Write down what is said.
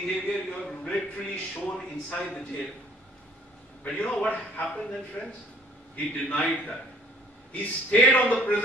Behavior you have literally shown inside the jail. But you know what happened then, friends? He denied that. He stayed on the prison.